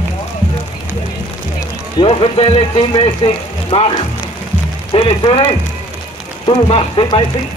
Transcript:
Die offizielle Teammessung macht Tele Zürich. Du machst Teammessung.